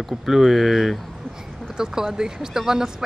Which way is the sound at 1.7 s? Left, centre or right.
Centre.